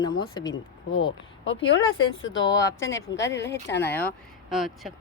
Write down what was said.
모습이고, 비올라 센스도 앞전에 분갈이를 했잖아요.